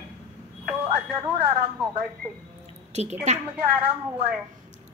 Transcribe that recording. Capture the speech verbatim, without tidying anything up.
तो जरूर आराम होगा इससे। ठीक है, क्योंकि मुझे आराम हुआ है।